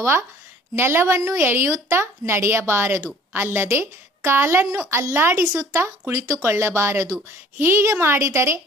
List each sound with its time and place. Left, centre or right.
0.0 s a woman's voice: right
5.7 s speech: right
6.4 s a woman's voice: right